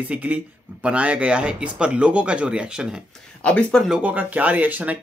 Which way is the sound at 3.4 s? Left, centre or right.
Left.